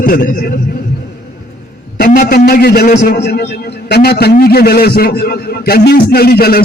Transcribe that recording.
ಇರ್ತದೆ. ತಮ್ಮ ತಮ್ಮಗೆ ಜಲಸು, ತಮ್ಮ ತಂಗಿಗೆ ಜಲಸು, ಕಸಿನ್ಸ್ ನಲ್ಲಿ ಜಲಸು.